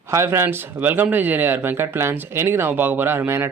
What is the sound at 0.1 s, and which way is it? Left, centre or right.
Speech, right.